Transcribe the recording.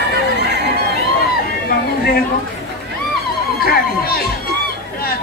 Babuuzeeko. Kale.